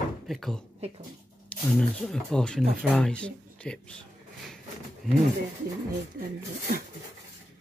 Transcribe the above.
Pickle. Pickle. And there's a portion of fries, chips. Maybe I didn't need them, but.